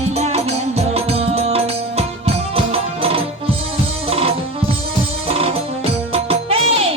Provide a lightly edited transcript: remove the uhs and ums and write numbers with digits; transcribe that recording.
গেল।